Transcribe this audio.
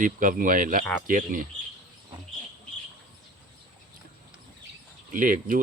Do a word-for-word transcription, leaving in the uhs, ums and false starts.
สิบกับหน่วยละ ครับ เจ็ดนี่ เลขอยู่